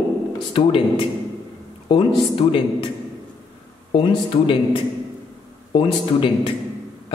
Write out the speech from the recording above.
Student, un student, un student, un student.